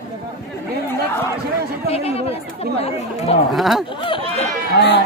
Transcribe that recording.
Ha?